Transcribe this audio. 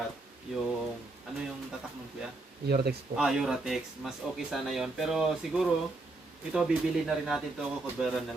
Yung, ano yung tatak nun, kuya? Uratex po. Ah, Uratex. Mas okay sana yon. Pero siguro, ito bibili na rin natin to, kukuberan na.